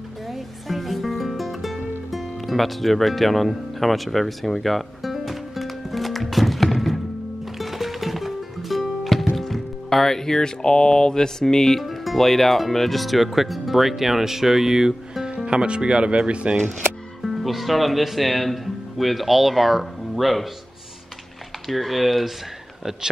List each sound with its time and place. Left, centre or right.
0.3 s music: centre
9.4 s speech: centre
11.8 s speech: centre
15.4 s speech: right
17.2 s speech: centre
21.6 s speech: centre